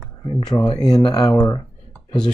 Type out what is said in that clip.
We draw in our position.